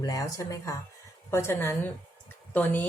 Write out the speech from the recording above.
แล้วใช่ไหมคะ เพราะฉะนั้น ตัวนี้